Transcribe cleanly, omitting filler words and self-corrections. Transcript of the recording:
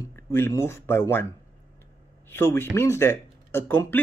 will move by 1. So which means that a complete